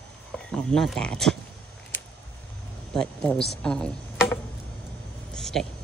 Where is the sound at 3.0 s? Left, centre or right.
Centre.